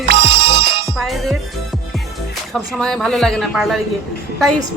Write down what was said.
স্পায়ের rate সবসময় ভালো লাগে না পার্লারে গিয়ে, তাই।